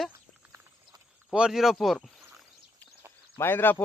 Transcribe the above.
404 Mahindra.